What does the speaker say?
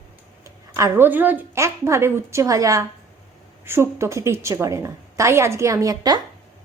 আর রোজ রোজ একভাবে উচ্ছে ভাজা শুক্তো খেতে ইচ্ছে করে না, তাই আজকে আমি একটা